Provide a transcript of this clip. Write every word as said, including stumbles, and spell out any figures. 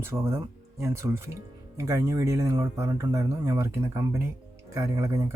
സ്വാഗതം. ഞാൻ സുൽഫി. ഞാൻ കഴിഞ്ഞ വീഡിയോയിൽ നിങ്ങളോട് പറഞ്ഞിട്ടുണ്ടായിരുന്നു, ഞാൻ വർക്ക് ചെയ്യുന്ന കമ്പനി കാര്യങ്ങളൊക്കെ ഞാൻ.